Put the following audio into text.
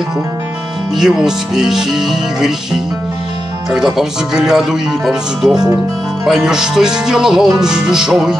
Его успехи и грехи, когда по взгляду и по вздоху поймешь, что сделал он с душой.